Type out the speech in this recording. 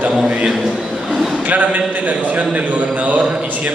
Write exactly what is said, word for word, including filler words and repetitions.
Estamos viviendo. Claramente la visión del gobernador y siempre